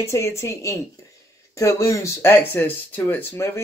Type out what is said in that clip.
AT&T Inc. could lose access to its movie.